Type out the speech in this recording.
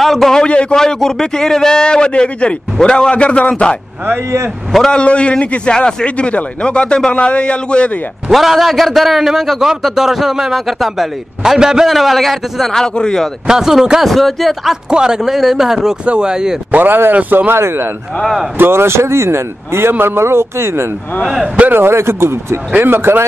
Algohowyay koy gurbika iridee wadheegi jari. Waraa waa gar daran tahay. Horaa loo yidhi ninkii seexdaa siciid dibi dhalay. Nimanku hadday maqnaadeen yaa lagu eedayaa? War adaa gar darana, nimanka goobta doorashada ma imaan kartaan baa la yidhi. Albaabadana waa laga xirtay sidaan xala ku riyooday. Taas ununkaa soo jeed cad ku aragna inay maha roogsa waayeen. War adeer, Somaliland doorashadiinnan iyo malmaluuqiinnan beri horey ka gudubtay iminkana.